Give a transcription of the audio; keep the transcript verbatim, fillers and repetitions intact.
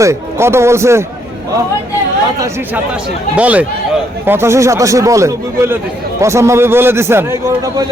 কত বলছে? পঁচাশি সাতাশি। বলে পঁচাশি সাতাশি বলে, পঁচানব্বই বলে দিছেন।